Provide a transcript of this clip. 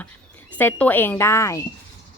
เซตตัวเองได้